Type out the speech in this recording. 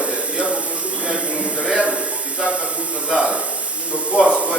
Я попрошу 5 минут перерву, і так, як ви казали, що кос.